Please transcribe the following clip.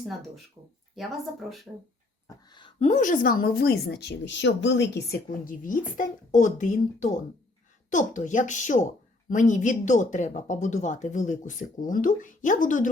На дошку. Я вас запрошую. Ми вже з вами визначили, що в великій секунді відстань 1 тон. Тобто, якщо мені від до треба побудувати велику секунду, я буду